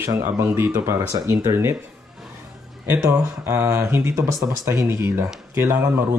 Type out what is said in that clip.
Siyang abang dito para sa internet. Ito, hindi to basta-basta hinihila. Kailangan marunong.